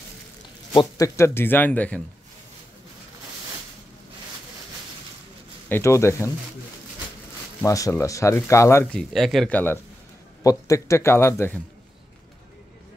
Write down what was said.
প্রত্যেকটা ডিজাইন দেখেন, এটাও দেখেন মাশাআল্লাহ। শাড়ির কালার কি একের কালার, প্রত্যেকটা কালার দেখেন।